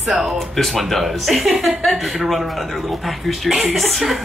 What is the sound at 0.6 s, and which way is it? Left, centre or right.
A man's voice, centre.